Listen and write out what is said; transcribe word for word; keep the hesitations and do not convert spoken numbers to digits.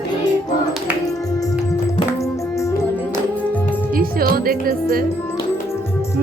ইসো দেখতেছে।